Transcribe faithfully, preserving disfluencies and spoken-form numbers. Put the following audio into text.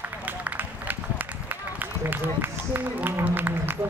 Judges C one hundred.